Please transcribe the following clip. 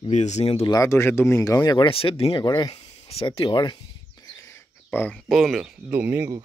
Vizinho do lado, hoje é domingão e agora é cedinho, agora é 7 horas. Pô, meu, domingo.